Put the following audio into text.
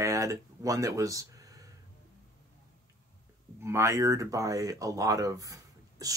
One that was mired by a lot of